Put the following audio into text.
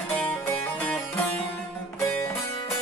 (no speech)